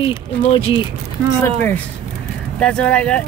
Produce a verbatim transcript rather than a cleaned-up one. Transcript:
Emoji slippers. That's what I got.